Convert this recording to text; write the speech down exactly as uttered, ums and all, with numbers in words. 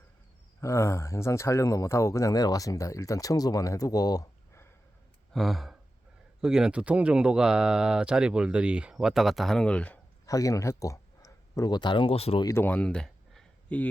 아, 영상 촬영도 못하고 그냥 내려왔습니다. 일단 청소만 해두고, 어, 거기는 두 통 정도가 자리벌들이 왔다 갔다 하는 걸 확인을 했고, 그리고 다른 곳으로 이동 왔는데, 이